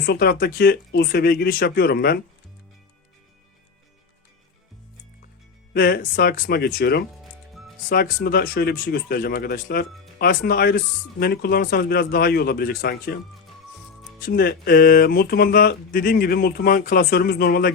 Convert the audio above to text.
Sol taraftaki USB'ye giriş yapıyorum ben. Ve sağ kısma geçiyorum. Sağ kısmında da şöyle bir şey göstereceğim arkadaşlar. Aslında ayrı menü kullanırsanız biraz daha iyi olabilecek sanki. Şimdi Multiman'da dediğim gibi Multiman klasörümüz normalde.